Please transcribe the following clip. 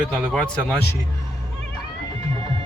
Наливатися наші.